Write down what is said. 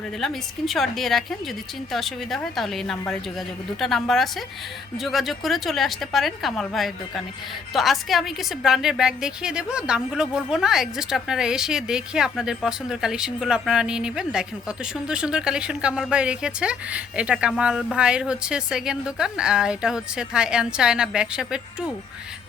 করে দিলাম, স্ক্রিনশট দিয়ে রাখেন, যদি চিনতে অসুবিধা হয় তাহলে এই নাম্বারে যোগাযোগ, দুটো নাম্বার আছে, যোগাযোগ করে চলে আসতে পারেন কামাল ভাইয়ের দোকানে। তো আজকে আমি কিছু ব্র্যান্ডের ব্যাগ দেখিয়ে দেবো, দামগুলো বলবো না, একজাস্ট আপনারা এসে দেখে আপনাদের পছন্দের কালেকশনগুলো আপনারা নিয়ে নেবেন। দেখেন কত সুন্দর সুন্দর কালেকশন কামাল ভাই রেখেছে। এটা কামাল ভাইয়ের হচ্ছে সেকেন্ড দোকান, এটা হচ্ছে থাই and China bag শপের 2।